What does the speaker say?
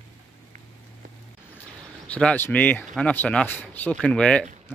So that's me, enough's enough, soaking wet.